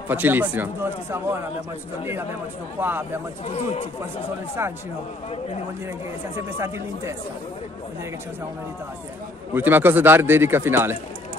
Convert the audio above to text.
Facilissima. Abbiamo battuto due volte Savona, abbiamo battuto lì, abbiamo battuto qua, abbiamo battuto tutti, forse solo il Sancino, quindi vuol dire che siamo sempre stati lì in testa, vuol dire che ce lo siamo meritati. Ultima cosa, dare dedica finale.